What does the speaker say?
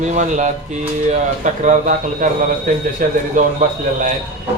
मी म्हणलात की तक्रार दाखल करणारा त्यांच्या शेजारी जाऊन बसलेला आहे.